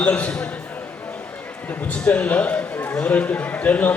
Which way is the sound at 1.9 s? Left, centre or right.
Left.